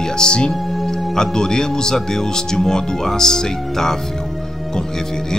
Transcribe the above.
E assim, adoremos a Deus de modo aceitável, com reverência.